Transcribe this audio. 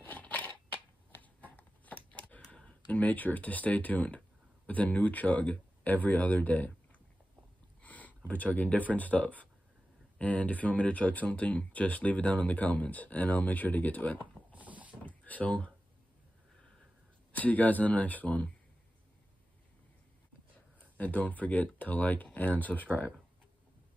And make sure to stay tuned with a new chug every other day. I'll be chugging different stuff. And if you want me to chug something, just leave it down in the comments and I'll make sure to get to it. So, see you guys in the next one. And don't forget to like and subscribe.